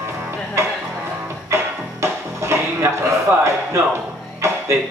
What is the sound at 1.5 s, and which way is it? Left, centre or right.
Music, right.